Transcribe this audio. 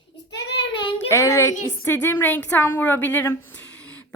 İstediğin rengi Evet, istediğim renkten vurabilirim.